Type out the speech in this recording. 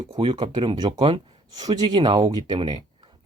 고유값들은 무조건 수직이 나오기 때문에.